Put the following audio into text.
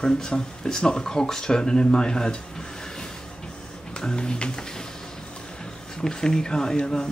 Printer. It's not the cogs turning in my head. It's a good thing you can't hear them.